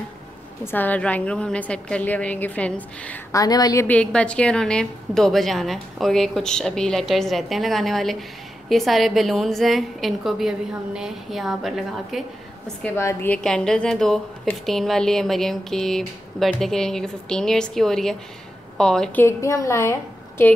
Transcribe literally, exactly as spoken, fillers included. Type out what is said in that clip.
ये सारा drawing room हमने सेट कर लिया। मेरे फ्रेंड्स आने वाली है, अभी एक बज के उन्होंने दो बजे आना है। और ये कुछ अभी लेटर्स रहते हैं लगाने वाले। ये सारे बलून्स हैं, इनको भी अभी हमने यहाँ पर लगा के, उसके बाद ये कैंडल्स हैं दो फिफ्टीन वाली है मरियम की बर्थडे के लिए, क्योंकि फिफ्टीन ईयर्स की हो रही है। और केक भी हम लाए हैं, केक।